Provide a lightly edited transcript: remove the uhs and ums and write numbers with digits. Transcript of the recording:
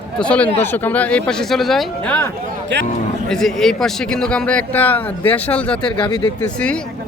তো চলেন দর্শক, আমরা এই পাশে চলে যাই। এই যে এই পাশে কিন্তু আমরা একটা দেশাল জাতের গাভী দেখতেছি।